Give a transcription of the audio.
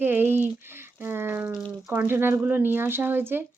এই কন্টেনারগুলো নিয়ে আসা হয়েছে।